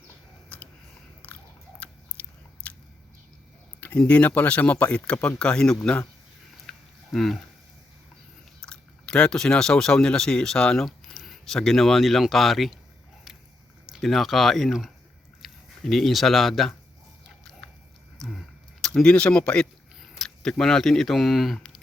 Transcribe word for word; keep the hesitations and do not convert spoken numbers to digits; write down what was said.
Hindi na pala siya mapait kapag kahinog na. Hmm. Kaya ito sinasawsaw nila si sa ano sa ginawa nilang curry. Kinakain, oh. Iniinsalada. Hmm. Hindi na siya mapait. Tikman natin itong.